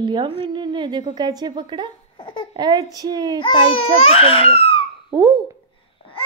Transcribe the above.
लिया मैंने, देखो कैसे पकड़ा, अच्छे टाइट सा पकड़ लिया। ओ।